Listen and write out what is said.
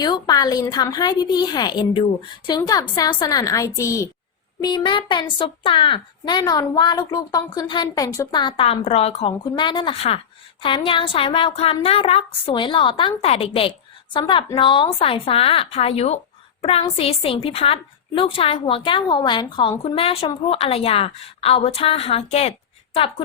ยุปาลินทำให้พี่ๆแห่เอ็นดู ถึงกับแซวสนั่นไอจี มีแม่เป็นซุปตาร์ แน่นอนว่าลูกๆต้องขึ้นแท่นเป็นซุปตาร์ตามรอยของคุณแม่นั่นแหละค่ะ แถมยังฉายแววความน่ารักสวยหล่อตั้งแต่เด็กๆสำหรับน้องสายฟ้า พายุ รังสีสิงห์พิพัฒน์ลูกชายหัวแก้วหัวแหวนของคุณแม่ชมพู่อารยาอัลเบอร์ตาฮาร์เกตกับคุณ